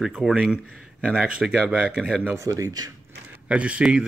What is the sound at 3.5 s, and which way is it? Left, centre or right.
Speech, right.